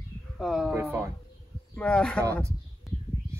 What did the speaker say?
We're fine. Cut.